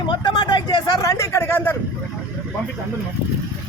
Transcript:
మొత్తం అటాక్ చేశారు. రండి ఇక్కడికి అందరు.